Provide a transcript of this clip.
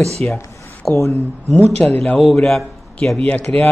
Suecia con mucha de la obra que había creado.